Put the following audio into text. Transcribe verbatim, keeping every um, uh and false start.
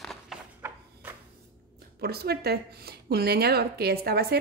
Por suerte, un leñador que estaba cerca.